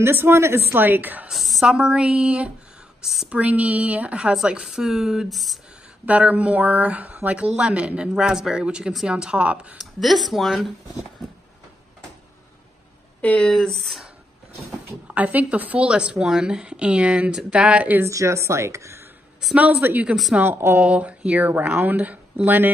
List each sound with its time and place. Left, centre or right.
0.0 s speech: right
0.7 s a woman's voice: right
1.3 s a woman's voice: centre
3.0 s speech: centre
3.3 s speech: right
4.6 s a woman's voice: centre
6.0 s a woman's voice: right
9.8 s speech: centre
13.4 s speech: centre
15.1 s a woman's voice: right
18.0 s speech: right
19.8 s a woman's voice: right
20.8 s speech: right